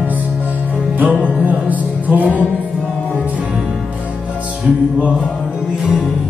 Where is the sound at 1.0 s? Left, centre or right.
Right.